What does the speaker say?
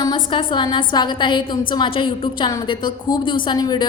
नमस्कार सर्वांना, स्वागत आहे तुमचं माझ्या यूट्यूब चॅनलमध्ये. तर खूप दिवसांनी व्हिडिओ.